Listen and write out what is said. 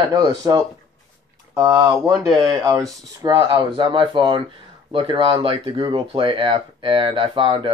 Not know this. So, one day I was on my phone looking around like the Google Play app, and I found